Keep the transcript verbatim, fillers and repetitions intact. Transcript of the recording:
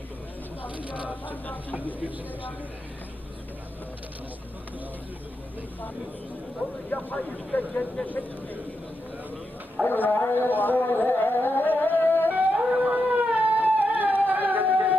Onu yapayım da cennete gideyim.